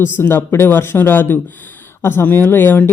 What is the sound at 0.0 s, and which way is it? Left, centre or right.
Speech, left.